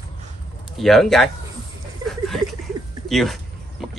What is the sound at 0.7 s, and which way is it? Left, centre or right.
Speech, centre.